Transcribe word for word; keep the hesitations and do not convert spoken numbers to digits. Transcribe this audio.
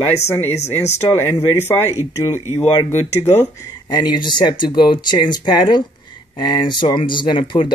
License is installed and verify, it will, you are good to go, and you just have to go change paddle. And so I'm just gonna put the